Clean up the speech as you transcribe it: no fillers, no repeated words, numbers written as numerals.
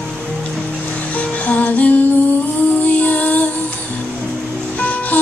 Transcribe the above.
Hallelujah.